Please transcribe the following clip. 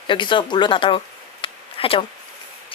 여기서 물러나도록 하죠.